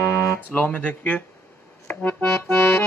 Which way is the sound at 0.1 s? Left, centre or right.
Left.